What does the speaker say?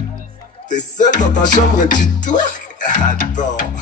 T'es seul dans ta chambre et tu twerk? Attends.